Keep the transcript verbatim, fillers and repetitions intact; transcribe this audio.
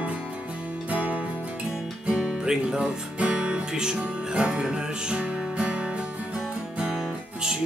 Bring love and peace and happiness. See.